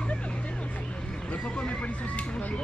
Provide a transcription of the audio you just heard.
Mais pourquoi on met pas les saucissons?